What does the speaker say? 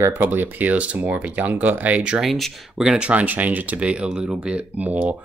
It probably appeals to more of a younger age range. We're going to try and change it to be a little bit more